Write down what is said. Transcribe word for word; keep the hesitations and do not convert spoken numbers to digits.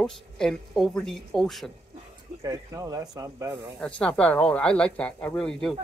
And Over the Ocean. Okay, no, that's not bad at all. That's not bad at all. I like that. I really do.